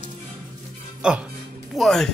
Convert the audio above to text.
Oh, why?